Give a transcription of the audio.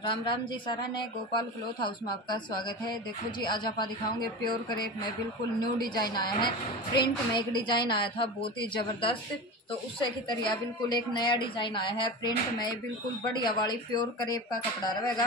राम राम जी सारा ने, Gopal cloth house में आपका स्वागत है। देखो जी, आज आप दिखाऊंगे प्योर क्रेप में बिल्कुल न्यू डिजाइन आया है। प्रिंट में एक डिजाइन आया था बहुत ही ज़बरदस्त, तो उससे की तरह बिल्कुल एक नया डिजाइन आया है प्रिंट में, बिल्कुल बढ़िया वाली प्योर क्रेप का कपड़ा रहेगा।